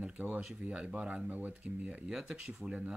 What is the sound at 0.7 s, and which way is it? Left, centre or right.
Speech, right.